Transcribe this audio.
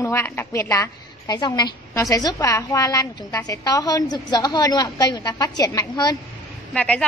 Đúng không ạ? Đặc biệt là cái dòng này nó sẽ giúp hoa lan của chúng ta sẽ to hơn, rực rỡ hơn, đúng không ạ? Cây của chúng ta phát triển mạnh hơn. Và cái dòng